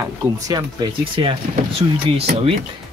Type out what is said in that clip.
Cùng xem về chiếc xe Suzuki Swift.